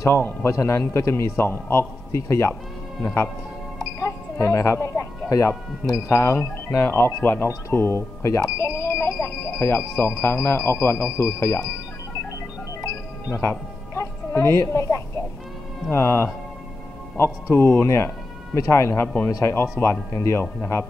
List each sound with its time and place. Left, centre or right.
0.0 s a man's voice: left
4.0 s a man's voice: left
12.8 s music: left
15.9 s a man's voice: left